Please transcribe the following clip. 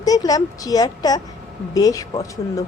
দেখলাম চেয়ারটা বেশ পছন্দ।